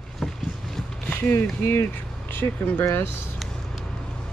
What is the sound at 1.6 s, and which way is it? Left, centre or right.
Speech, left.